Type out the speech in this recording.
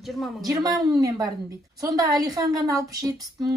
20 000. 20 мыңмен бардым дейді. Сонда Әлихан ғана 60-70 мың.